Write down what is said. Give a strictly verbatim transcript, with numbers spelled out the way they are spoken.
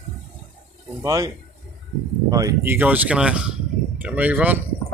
Right. Right, you guys gonna get move on?